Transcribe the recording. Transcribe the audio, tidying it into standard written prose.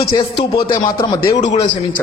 చేస్తూ పోతే మాత్రం దేవుడు కూడా క్షమించడు.